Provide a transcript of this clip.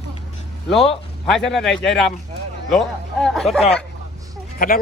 โลภาชนะใดใจดำโลทดสอบ คณะ